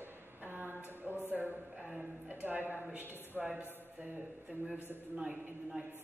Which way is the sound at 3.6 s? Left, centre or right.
Left.